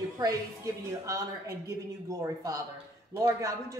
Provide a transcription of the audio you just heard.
You praise, giving you honor, and giving you glory, Father. Lord God, we just